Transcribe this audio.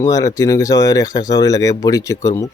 আর তিন গেছে একটা একটা করে লাগে বডি চেক করমু।